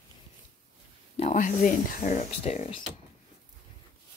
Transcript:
Now I have the entire upstairs.